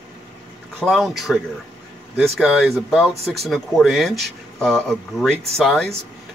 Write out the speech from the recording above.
Clown Trigger. This guy is about 6¼ inch, a great size.